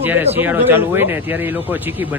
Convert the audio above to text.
જ્યારે શિયાળો ચાલુ હોય ને ત્યારે એ લોકો ચીકી.